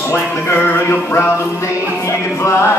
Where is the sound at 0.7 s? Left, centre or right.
Left.